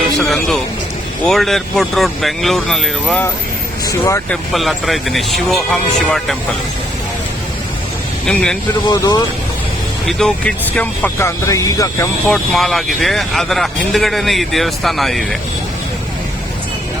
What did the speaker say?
ದಿವಸದಂದು old airport road ಬೆಂಗಳೂರಿನಲ್ಲಿರುವ Shiva temple ಹತ್ರ ಇದ್ದೀನಿ. ಶಿವೋಹಂ ಶಿವ ಟೆಂಪಲ್. ನಿಮ್ಗೆ ನೆನಪಿರ್ಬೋದು, ಇದು ಕಿಡ್ಸ್ ಕೆಂಪ್ ಪಕ್ಕ, ಅಂದ್ರೆ ಈಗ ಕೆಂಪೋರ್ಟ್ ಮಾಲ್ ಆಗಿದೆ, ಅದರ ಹಿಂದ್ಗಡೆನೆ ಈ ದೇವಸ್ಥಾನ ಇದೆ.